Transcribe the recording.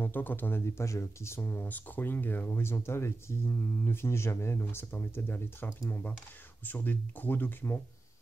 En temps, quand on a des pages qui sont en scrolling horizontal et qui ne finissent jamais, donc ça permettait d'aller très rapidement en bas, ou sur des gros documents.